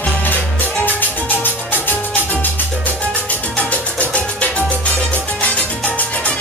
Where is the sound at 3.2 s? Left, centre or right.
Left.